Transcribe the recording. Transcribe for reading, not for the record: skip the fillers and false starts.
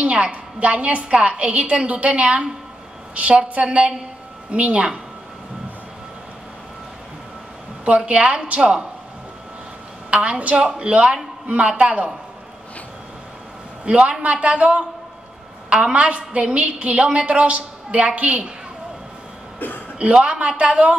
Minak gainezka egiten dutenean sortzen den mina. Porque a Antxo lo han matado. Lo han matado a más de 1000 kilómetros de aquí. Lo ha matado.